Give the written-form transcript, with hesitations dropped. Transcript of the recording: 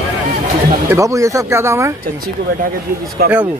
ए बाबू ये सब क्या दाम है? चच्ची को बैठा के दिए जिसको। ए बाबू।